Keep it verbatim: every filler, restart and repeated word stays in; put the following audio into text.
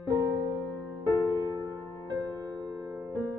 (no speech)